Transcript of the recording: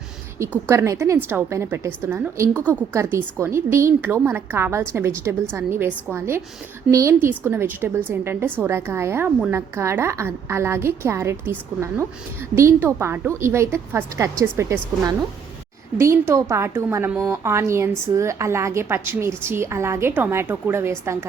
ఈ కుక్కర్ని అయితే నేను స్టవ్ పైన పెట్టేస్తున్నాను. ఇంకొక కుక్కర్ తీసుకొని దీంట్లో మనకు కావాల్సిన వెజిటేబుల్స్ అన్నీ వేసుకోవాలి. నేను తీసుకున్న వెజిటేబుల్స్ ఏంటంటే సొరకాయ, మునక్కాడ, అలాగే క్యారెట్ తీసుకున్నాను. దీంతో పాటు ఇవైతే ఫస్ట్ కట్ చేసి పెట్టేసుకున్నాను. దీంతో పాటు మనము ఆనియన్స్, అలాగే పచ్చిమిర్చి, అలాగే టొమాటో కూడా వేస్తాం.